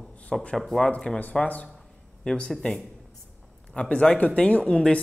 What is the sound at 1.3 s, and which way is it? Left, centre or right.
Speech, left.